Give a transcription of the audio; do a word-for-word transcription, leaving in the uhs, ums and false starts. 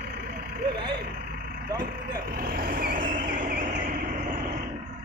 ए भाइ।